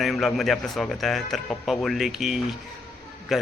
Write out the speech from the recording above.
नवीन ब्लॉगमध्ये आपलं स्वागत आहे. तर पप्पा बोलले की.